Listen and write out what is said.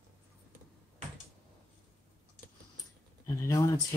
And I don't want to